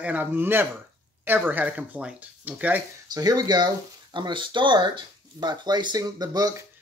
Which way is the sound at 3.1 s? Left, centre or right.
Right.